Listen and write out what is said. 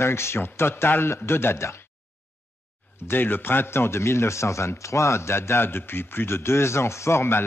Extinction totale de Dada. Dès le printemps de 1923, Dada, depuis plus de 2 ans, forme à